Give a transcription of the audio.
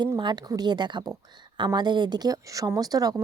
মাঠ ঘুরিয়ে দেখাবো। আমাদের এদিকে সমস্ত রকমের।